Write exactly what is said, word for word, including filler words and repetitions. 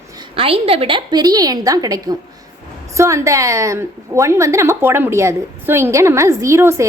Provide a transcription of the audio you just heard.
ஐந்தை விட பெரிய எண் தான் கிடைக்கும். ஸோ அந்த ஒன் வந்து நம்ம போட முடியாது. ஸோ இங்கே நம்ம ஜீரோ.